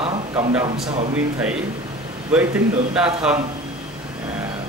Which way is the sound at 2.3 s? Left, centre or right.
Centre.